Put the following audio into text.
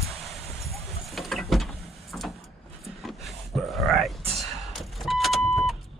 All right.